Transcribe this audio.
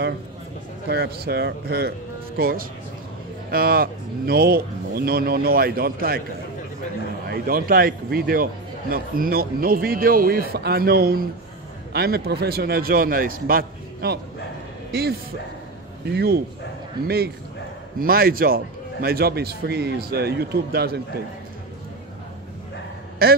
Perhaps her, of course. No, no, no, no, no, I don't like her. No, I don't like video. No, no, no video with unknown. I'm a professional journalist, but no, if you make my job is free, is YouTube doesn't pay.